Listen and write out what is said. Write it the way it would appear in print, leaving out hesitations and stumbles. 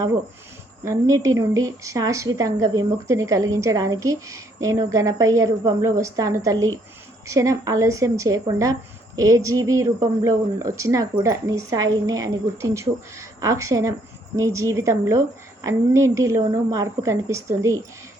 అన్నిటి నుండి శాశ్వతంగా విముక్తిని కలిగించడానికి నేను గణపయ్య రూపంలో వస్తాను తల్లి. క్షణం ఆలస్యం చేయకుండా ఏ జీవి రూపంలో వచ్చినా కూడా నీ సాయినే అని గుర్తించు. ఆ క్షణం నీ జీవితంలో అన్నింటిలోనూ మార్పు కనిపిస్తుంది.